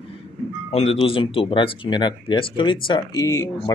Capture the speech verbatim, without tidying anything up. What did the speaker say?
Onda da uzmem tu Bratski mirak pljeskavica i.